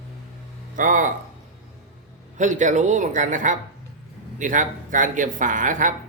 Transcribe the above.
ก็ เพิ่งจะรู้เหมือนกันนะครับ นี่ครับ การเก็บฝาครับ